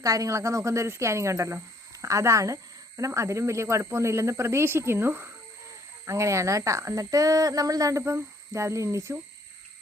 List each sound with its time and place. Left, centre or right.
0.0 s speech: right
6.1 s speech: right